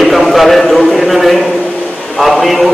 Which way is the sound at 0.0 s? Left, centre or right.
Centre.